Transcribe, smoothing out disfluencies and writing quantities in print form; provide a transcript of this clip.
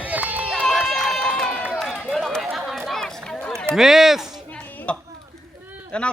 Miss.